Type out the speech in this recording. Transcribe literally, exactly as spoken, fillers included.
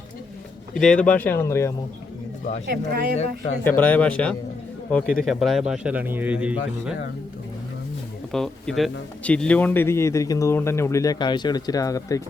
ഇതേത് ഭാഷയാണെന്നറിയാമോ? ഹെബ്രായ ഭാഷ. ഓക്കെ, ഇത് ഹെബ്രായ ഭാഷയിലാണ് ഈ എഴുതിയിരിക്കുന്നത്. അപ്പോൾ ഇത് ചില്ലുകൊണ്ട് ഇത് ചെയ്തിരിക്കുന്നത് കൊണ്ട് തന്നെ ഉള്ളിലെ കാഴ്ചകൾ ഇച്ചിരി അകത്തേക്ക്.